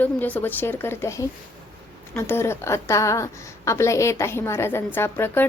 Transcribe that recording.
तुमच्यासोबत शेअर करते आहे. तर आता आपला येत आहे महाराजांचा प्रकट.